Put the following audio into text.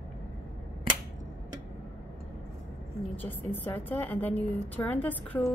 And you just insert it, and then you turn the screw.